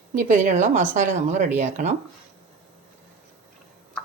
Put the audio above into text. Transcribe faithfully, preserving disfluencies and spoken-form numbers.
ഇനിയിപ്പോൾ ഇതിനുള്ള മസാല നമ്മൾ റെഡിയാക്കണം.